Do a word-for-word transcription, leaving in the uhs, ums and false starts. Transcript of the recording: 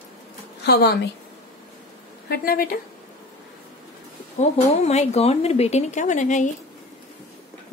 हवा में। हटना बेटा। ओहो my God, मेरे बेटे ने क्या बनाया ये।